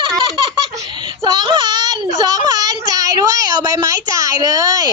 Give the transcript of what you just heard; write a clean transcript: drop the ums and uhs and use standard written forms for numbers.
2,000 2,000 จ่ายด้วย เอาใบไม้จ่ายเลย